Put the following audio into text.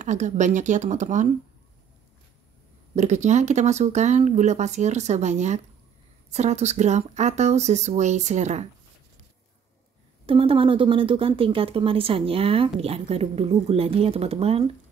Agak banyak ya teman-teman. Berikutnya kita masukkan gula pasir sebanyak 100 gram atau sesuai selera. Teman-teman, untuk menentukan tingkat kemanisannya, diaduk-aduk dulu gulanya ya teman-teman.